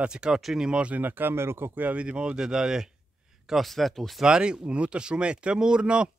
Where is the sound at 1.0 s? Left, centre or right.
Right.